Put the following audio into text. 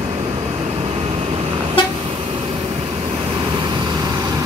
(no speech)